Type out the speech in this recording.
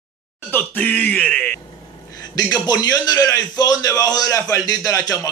Estos tigres. De que poniéndole el iPhone debajo de la faldita a la chama.